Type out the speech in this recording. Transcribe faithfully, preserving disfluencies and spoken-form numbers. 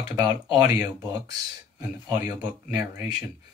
About audiobooks and audiobook narration.